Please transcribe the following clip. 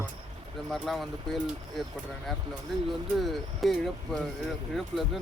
இது மாதிரிலாம் வந்து புயல் ஏற்படுற நேரத்தில் வந்து இது வந்து இழப்புலேருந்து.